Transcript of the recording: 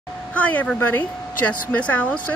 Hi everybody, just Miss Allison.